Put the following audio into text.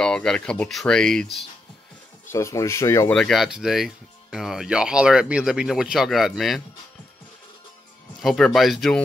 Y'all got a couple trades. So I just want to show y'all what I got today. Y'all holler at me and let me know what y'all got, man. Hope everybody's doing